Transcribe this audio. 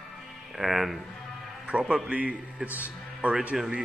And probably it's originally